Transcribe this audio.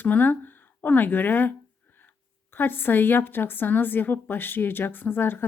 Kısmını ona göre kaç sayı yapacaksanız yapıp başlayacaksınız arkadaşlar.